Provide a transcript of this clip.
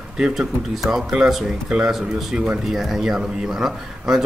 Div တစ်ခုတည်ဆောက် class ဆိုရင် class ဆိုပြီး content ရလို့ရေးမှာနော်။ အဲ